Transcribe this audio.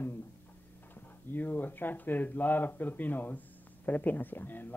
You attracted a lot of Filipinos. Filipinos, yeah. And a